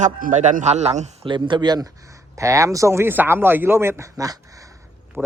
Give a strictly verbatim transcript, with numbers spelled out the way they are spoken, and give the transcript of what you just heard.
ครับใบดันพันหลังเล่มทะเบียน แถมส่งฟรีสามร้อยกิโลเมตรนะ